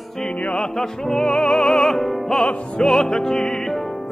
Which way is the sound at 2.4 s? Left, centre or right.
Left.